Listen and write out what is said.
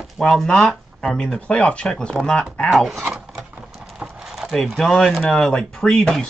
While not, I mean, the playoff checklist, while not out, they've done like preview